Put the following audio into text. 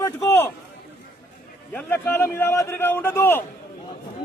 పెట్టుకో, ఎల్లకాలం ఇలా మాదిరిగా ఉండదు.